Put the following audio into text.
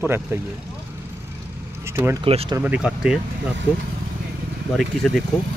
तो रहता ही है। इंस्ट्रूमेंट क्लस्टर में दिखाते हैं आपको, बारीकी से देखो।